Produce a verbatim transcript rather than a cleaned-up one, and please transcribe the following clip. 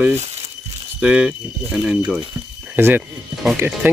Stay and enjoy. Is it? Okay, thank.